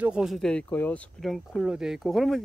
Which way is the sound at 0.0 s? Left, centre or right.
Centre.